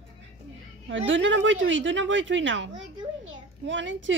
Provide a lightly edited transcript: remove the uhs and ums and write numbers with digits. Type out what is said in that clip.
Do the number 3. Do number 3 now. We're doing it. 1 and 2.